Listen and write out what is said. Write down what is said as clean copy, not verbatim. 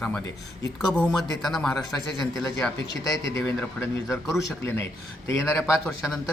महाराष्ट्रामध्ये इतकं बहुमत देताना महाराष्ट्राच्या जनतेला जे अपेक्षित आहे ते देवेंद्र फडणवीस जर करू शकले नाहीत, तर येणाऱ्या 5 वर्षानंतर.